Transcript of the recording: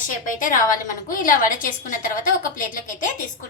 Shape అయితే రావాలి మనకు. ఇలా వడ చేసుకున్న తర్వాత ఒక ప్లేట్లోకి అయితే తీసుకుంటాం.